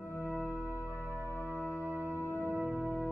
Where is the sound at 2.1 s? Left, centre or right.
Left.